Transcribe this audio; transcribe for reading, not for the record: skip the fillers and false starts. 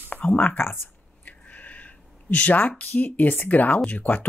Arrumar a casa. Já que esse grau de